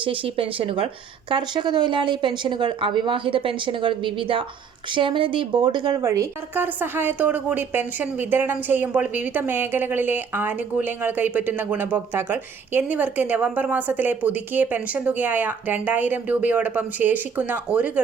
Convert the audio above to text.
ശേഷി പെൻഷനുകൾ, കർഷക തൊഴിലാളി പെൻഷനുകൾ, അവിവാഹിത പെൻഷനുകൾ, വിവിധ ക്ഷേമനിധി ബോർഡുകൾ വഴി സർക്കാർ സഹായത്തോടുകൂടി പെൻഷൻ വിതരണം ചെയ്യുമ്പോൾ വിവിധ മേഖലകളിലെ ആനുകൂല്യങ്ങൾ കൈപ്പറ്റുന്ന ഗുണഭോക്താക്കൾ എന്നിവർക്ക് നവംബർ മാസത്തിലെ പുതുക്കിയ പെൻഷൻ തുകയായ 2000 രൂപയോടൊപ്പം ശേഷിക്കുന്ന ഒരു